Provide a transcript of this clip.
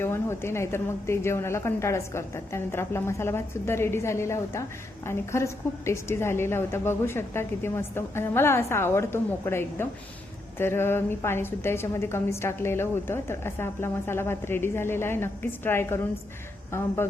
जेवण होते, नाहीतर मग ते जेवणाला कंटाळाच करतात. त्यानंतर आपला मसाला भातसुद्धा रेडी झालेला होता आणि खरंच खूप टेस्टी झालेला होता. बघू शकता किती मस्त, मला असा आवडतो मोकळा एकदम. तर मी पाणीसुद्धा याच्यामध्ये कमीच टाकलेलं होतं. तर असा आपला मसाला भात रेडी झालेला आहे. नक्कीच ट्राय करून बघ.